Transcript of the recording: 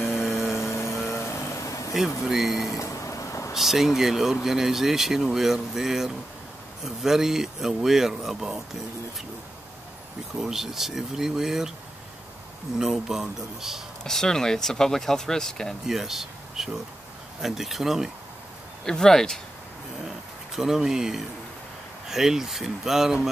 Every single organization were there very aware about avian flu because it's everywhere, no boundaries. Certainly, it's a public health risk, and yes, sure. And economy. Right. Yeah, economy, health, environment.